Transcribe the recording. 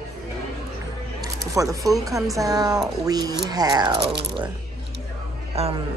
Before the food comes out, we have